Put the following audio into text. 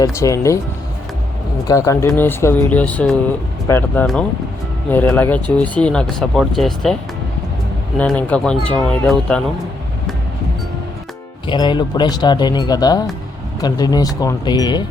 చేయండి. ఇంకా కంటిన్యూస్గా వీడియోస్ పెడతాను. మీరు ఇలాగే చూసి నాకు సపోర్ట్ చేస్తే నేను ఇంకా కొంచెం ఇదవుతాను. కిరాయిలు ఇప్పుడే స్టార్ట్ అయినాయి కదా, కంటిన్యూస్గా ఉంటాయి.